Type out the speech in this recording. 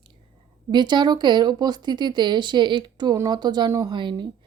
বিচারকের উপস্থিতিতে সে একটুও নতজানু হয়নি।